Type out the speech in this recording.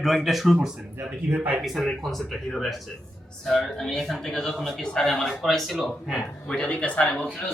ড্রয়িংটা শুরু করছেন, যে আপনি কিভাবে পাইপ মিক্সারের কনসেপ্টটা কিভাবে আসছে? স্যার, আমি এখান থেকে যখন নাকি স্যার আমার করাইছিল, ওইটা দিকে স্যারে বলছিল।